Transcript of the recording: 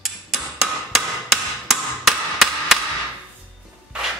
(no speech)